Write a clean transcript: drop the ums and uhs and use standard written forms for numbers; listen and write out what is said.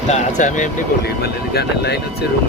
না, আচ্ছা আমি এমনি বলি, মানে গানের লাইন হচ্ছে।